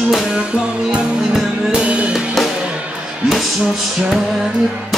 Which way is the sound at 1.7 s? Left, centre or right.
Right.